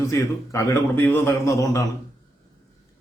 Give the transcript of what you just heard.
ചെയ്തു. കാവ്യയുടെ കുടുംബജീവിതം തകർന്നത് അതുകൊണ്ടാണ്.